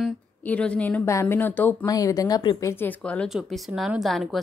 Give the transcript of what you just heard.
ఈరోజు నేను బాంబినోతో ఉప్మా ఏ విధంగా ప్రిపేర్ చేసుకోవాలో చూపిస్తున్నాను. దానికోసం.